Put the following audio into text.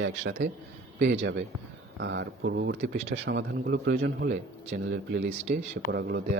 একসাথে পেয়ে যাবে। আর পূর্ববর্তী পৃষ্ঠার সমাধানগুলো প্রয়োজন হলে চ্যানেলের প্লেলিস্টে সে পড়াগুলো দেওয়া।